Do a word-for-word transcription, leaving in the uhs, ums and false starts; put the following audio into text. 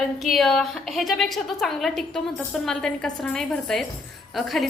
कारण की अं, ह्याच्यापेक्षा तो चांगला टिकतो म्हणतात, पण मला त्यांनी कचरा नाही भरता येत अं, खाली.